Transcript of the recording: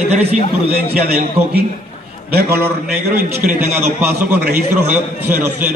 3 Imprudencia del Coqui, de color negro, inscrita en a dos pasos con registro 00.